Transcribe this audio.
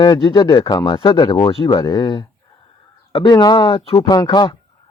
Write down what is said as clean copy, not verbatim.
ကြီးကြပ်တဲ့အခါမှာဆက်တဲ့သဘောရှိပါတယ်။အပင်ကချိုဖန်ခါ။